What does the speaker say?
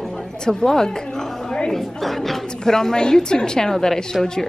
To vlog, to put on my YouTube channel that I showed you.